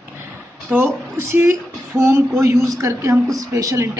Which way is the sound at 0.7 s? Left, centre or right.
Right.